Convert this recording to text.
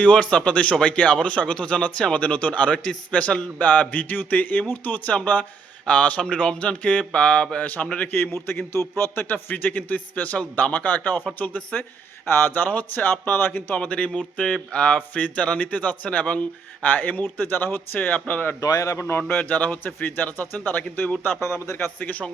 Viewers, আপনাদের সবাইকে আবারও স্বাগত জানাচ্ছি আমাদের নতুন আরও একটি স্পেশাল ভিডিওতে। এই মুহূর্তে হচ্ছে আমরা সামনে রমজানকে সামনে রেখে এই মুহূর্তে কিন্তু প্রত্যেকটা ফ্রিজে কিন্তু স্পেশাল ধামাকা একটা অফার চলতেছে। যারা হচ্ছে আপনারা কিন্তু আমাদের এই মুহূর্তে ফ্রিজ যারা নিতে যাচ্ছেন এবং এই মুহূর্তে যারা হচ্ছে আপনার ডয়ার এবং নন ডয়ার যারা হচ্ছে ফ্রিজ যারা চাচ্ছেন, তারা কিন্তু এই মুহূর্তে আপনারা আমাদের কাছ থেকে সংগ্রহ।